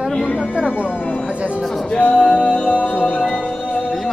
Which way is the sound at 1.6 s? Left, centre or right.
Centre.